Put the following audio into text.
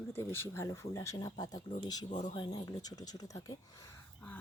এগুলোতে বেশি ভালো ফুল আসে না, পাতাগুলো বেশি বড় হয় না, এগুলো ছোট ছোট থাকে। আর।